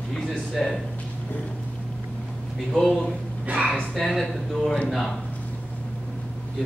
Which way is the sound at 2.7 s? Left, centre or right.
Centre.